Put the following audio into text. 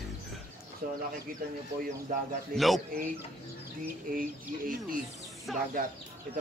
So nakikita niyo po yung dagat, letter A, D, A, G, A, T. Dagat. Ito.